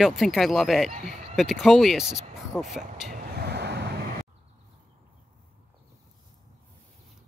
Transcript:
Don't think I love it, but the coleus is perfect.